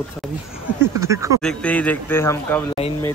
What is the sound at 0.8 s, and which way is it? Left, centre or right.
Speech, centre.